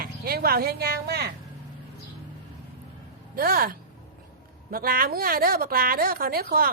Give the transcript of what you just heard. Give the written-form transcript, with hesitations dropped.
แฮงเว้าแฮงย่างมา เด้อ บักหลาเมือเด้อ บักหลาเด้อ เข้าในคอก